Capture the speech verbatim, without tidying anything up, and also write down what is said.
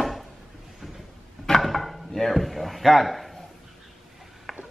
There we go. Got it.